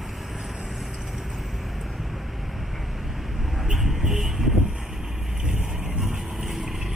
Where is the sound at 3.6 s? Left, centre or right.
Centre.